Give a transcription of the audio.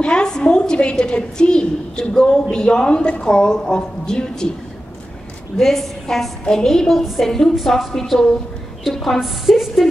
Has motivated her team to go beyond the call of duty. This has enabled St. Luke's Hospital to consistently